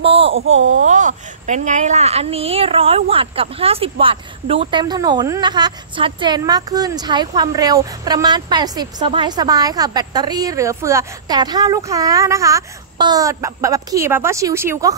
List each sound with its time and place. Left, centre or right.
0.0 s a sound: right
0.3 s speech: right
0.8 s speech: right; by 15.0 s centre